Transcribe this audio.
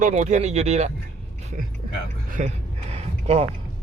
โดนหัวเทียนอีกอยู่ดีแหละ ครับ ก็